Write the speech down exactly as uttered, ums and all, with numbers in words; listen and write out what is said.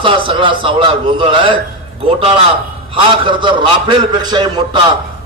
असा सगळा सावळा गोंधळ आहे. घोटाळा हा खर तर राफेल पेक्षाही मोठा.